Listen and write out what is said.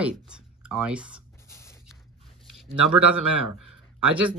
Ice. Number doesn't matter. I just